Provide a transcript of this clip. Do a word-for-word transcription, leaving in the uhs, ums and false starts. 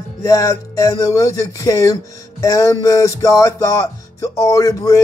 Left, and the winter came, and the sky thought to all the.